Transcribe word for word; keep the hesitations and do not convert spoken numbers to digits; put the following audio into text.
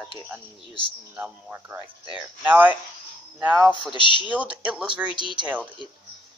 Okay, unused numwork right there. Now I, now for the shield, it looks very detailed. It.